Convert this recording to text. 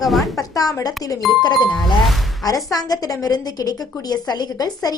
பகவான் 10ஆம் இடத்திலும் இருக்கிறதுனால அரசாங்கத்திடமிருந்து கிடைக்கக்கூடிய சலுகைகள்.